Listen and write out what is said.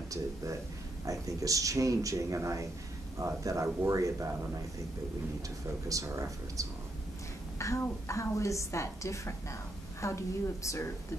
That I think is changing, and that I worry about, and I think that we need to focus our efforts on. How is that different now? How do you observe the